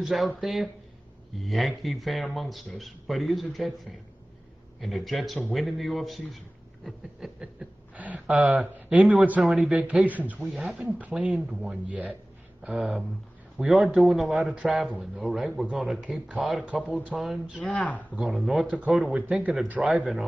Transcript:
Out there, Yankee fan amongst us, but he is a Jet fan. And the Jets are winning the offseason. Amy wants to know any vacations. We haven't planned one yet. We are doing a lot of traveling, all right? We're going to Cape Cod a couple of times. Yeah. We're going to North Dakota. We're thinking of driving.